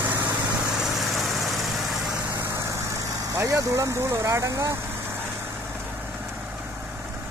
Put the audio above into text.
भाई ये धूलम धूल हो रहा है डंगा।